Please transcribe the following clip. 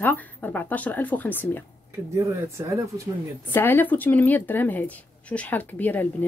14500. كدير 9800 درهم. 9800 درهم هذه. شو شحال كبيرة البنات.